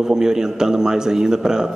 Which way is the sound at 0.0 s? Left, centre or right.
Centre.